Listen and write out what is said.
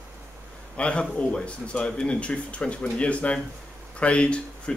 I have always, since I have been in Truth for 21 years now, prayed for